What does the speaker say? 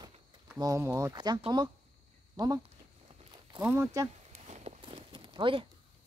ももちゃん、もも、もも、ももちゃん、おいで。